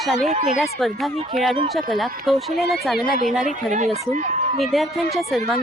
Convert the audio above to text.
शालेय क्रीडा स्पर्धा ही खेळाडूंच्या कला कौशल्याला चालना देणारी ठरली असून विद्यार्थ्यांच्या सर्वांगीण.